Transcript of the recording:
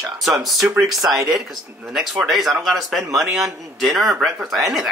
So I'm super excited because the next 4 days I don't gotta spend money on dinner or breakfast or anything.